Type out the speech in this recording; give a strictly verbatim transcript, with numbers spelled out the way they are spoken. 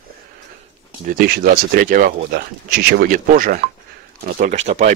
две тысячи двадцать третьего года. Чича выйдет позже, но только что.